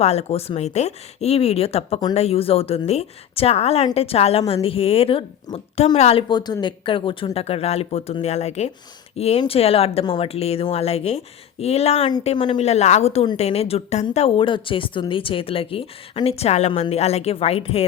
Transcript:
వాళ్ళ కోసం అయితే ఈ వీడియో తప్పకుండా యూజ్ అవుతుంది. చాలా అంటే చాలామంది హెయిర్ మొత్తం రాలిపోతుంది, ఎక్కడ కూర్చుంటే అక్కడ రాలిపోతుంది. అలాగే ఏం చేయాలో అర్థం అవ్వట్లేదు. అలాగే ఎలా అంటే మనం ఇలా లాగుతూ ఉంటేనే జుట్టంతా ఊడొచ్చేస్తుంది చేతులకి అని చాలామంది. అలాగే వైట్ హెయిర్.